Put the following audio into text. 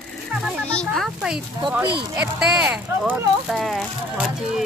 Apa itu? Kopi, teh. Oh, teh. Mochi.